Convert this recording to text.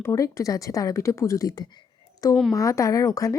পরে একটু যাচ্ছে তারাপীঠে পুজো দিতে। তো মা তারার ওখানে।